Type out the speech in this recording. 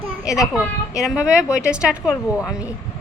এ দেখো, এরমভাবে বইটা স্টার্ট করব আমি।